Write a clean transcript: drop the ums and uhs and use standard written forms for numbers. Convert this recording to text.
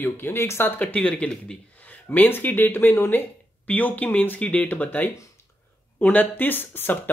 की, एक साथ इकट्ठी करके लिख दी। मेंस की डेट में इन्होंने पीओ की मेंस की डेट बताई 29 सितंबर।